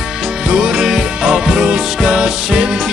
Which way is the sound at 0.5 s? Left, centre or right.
Right.